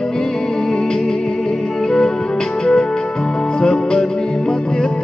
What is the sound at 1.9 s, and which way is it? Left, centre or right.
Music, centre.